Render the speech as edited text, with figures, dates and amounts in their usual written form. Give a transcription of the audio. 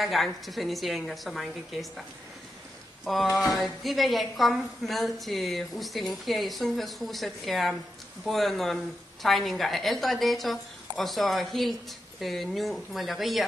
Gang til fernisering af så mange gæster. Og det, hvad jeg kom med til udstillingen her i Sundhedshuset, er både nogle tegninger af ældre dato, og så helt nye malerier.